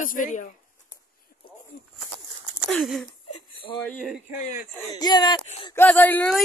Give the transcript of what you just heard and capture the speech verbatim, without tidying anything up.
This video. Oh, you can't see. Yeah, man. Guys, I literally.